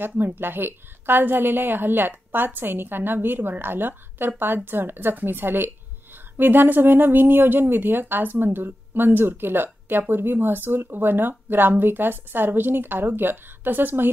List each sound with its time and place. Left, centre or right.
0.0 s speech: right